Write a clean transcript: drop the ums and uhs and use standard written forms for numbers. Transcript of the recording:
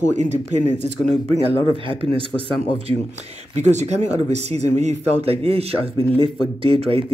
Independence is going to bring a lot of happiness for some of you, because you're coming out of a season where you felt like, yes, I've been left for dead right.